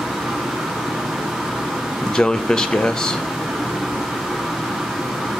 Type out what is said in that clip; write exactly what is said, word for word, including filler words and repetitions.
Jellyfish gas.